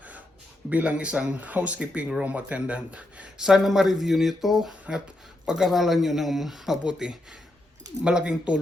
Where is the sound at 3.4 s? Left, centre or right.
Centre.